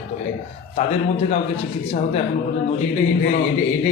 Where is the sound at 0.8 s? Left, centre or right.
Left.